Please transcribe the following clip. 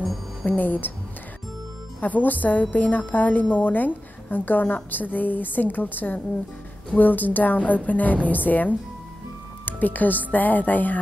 We need. I've also been up early morning and gone up to the Singleton Wealden Down Open Air Museum, because there they